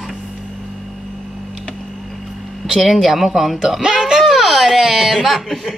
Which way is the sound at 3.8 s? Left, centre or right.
Centre.